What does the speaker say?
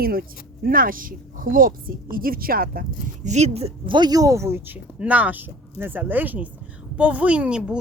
Гинуть наші хлопці і дівчата, відвоюючи нашу незалежність, повинні бути.